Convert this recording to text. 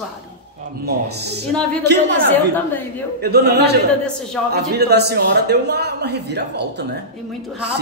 Nossa. E na vida do Eliseu também, viu? E dona Ângela, na vida desse jovem. A vida da senhora deu uma reviravolta, né? E muito rápido.